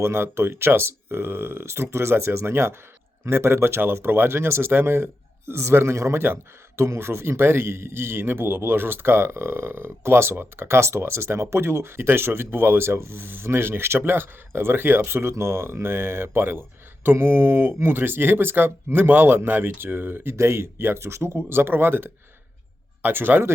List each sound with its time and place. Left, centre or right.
0.0 s a man's voice: right
20.3 s a man's voice: right